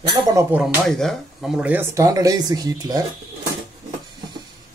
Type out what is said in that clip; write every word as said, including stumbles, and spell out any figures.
என்ன பண்ண போகிறோம்னா, இதை நம்மளுடைய ஸ்டாண்டர்டைஸ் ஹீட்டில்.